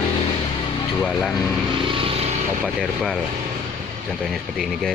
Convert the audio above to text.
Jualan obat herbal. Contohnya seperti ini guys.